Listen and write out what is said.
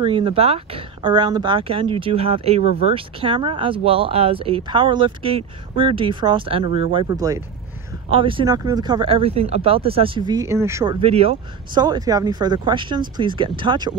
In the back, around the back end, you do have a reverse camera as well as a power lift gate, rear defrost, and a rear wiper blade. Obviously not gonna be able to cover everything about this SUV in a short video, so if you have any further questions, please get in touch.